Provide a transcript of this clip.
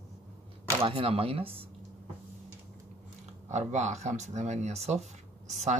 طبعا هنا minus 4580 sine.